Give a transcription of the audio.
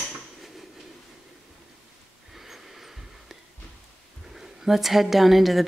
Let's head down into the